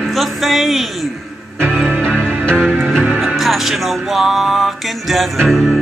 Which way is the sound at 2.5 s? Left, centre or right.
Right.